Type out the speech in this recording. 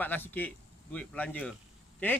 Dapatlah sikit duit belanja. Okey.